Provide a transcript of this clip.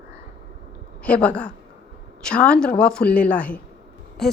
हे बघा, छान रवा फुललेला आहे. हे.